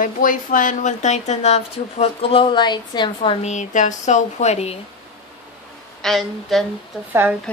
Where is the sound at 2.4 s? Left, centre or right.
Left.